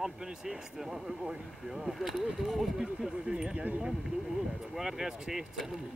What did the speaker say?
Bin ich Sechster. Was bist du jetzt die 32, 16.